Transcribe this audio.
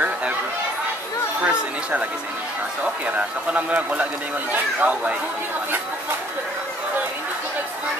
Ever. First initial lagi sa initial. So okay ra. So kung naman wala gyud ingon mo away.